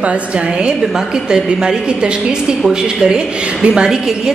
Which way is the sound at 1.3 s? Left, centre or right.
Centre.